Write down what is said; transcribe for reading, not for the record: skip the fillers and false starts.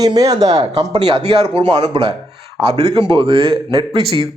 அந்த கம்பெனி அதிகாரப்பூர்வமாக அனுப்பலை. அப்படி இருக்கும்போது நெட்ஃப்ளிக்ஸ்.